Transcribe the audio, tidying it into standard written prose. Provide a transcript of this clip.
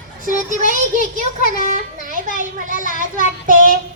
श्रुतीबाई, घे की उखाणा. नाही बाई, मला लाज वाटते.